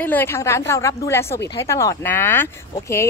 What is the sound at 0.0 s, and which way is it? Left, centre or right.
A woman's voice, centre.